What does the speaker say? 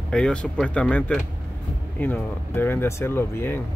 Ellos supuestamente, deben de hacerlo bien.